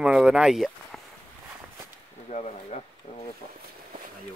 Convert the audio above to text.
De naia. Come tenaglia, eh? Vediamo che fa.